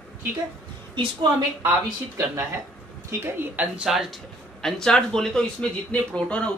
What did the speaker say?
ठीक है, इसको हमें आवेशित करना है। ठीक है, ये अनचार्ज्ड है। अनचार्ज बोले तो इसमें जितने प्रोटॉन है।